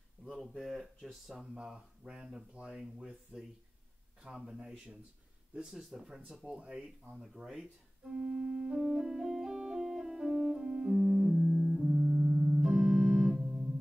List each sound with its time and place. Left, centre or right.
0.2 s speech: centre
1.4 s speech: right
2.8 s speech: centre
6.4 s speech: centre
7.1 s speech: centre
9.8 s keyboard: centre
11.8 s organ: centre